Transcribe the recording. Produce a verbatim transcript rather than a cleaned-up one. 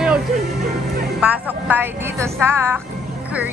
Pasok tayo dito sa.